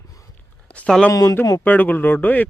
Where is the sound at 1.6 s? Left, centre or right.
Left.